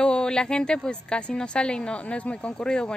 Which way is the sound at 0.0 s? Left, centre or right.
Centre.